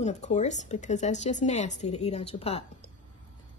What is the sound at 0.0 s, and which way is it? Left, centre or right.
Speech, centre.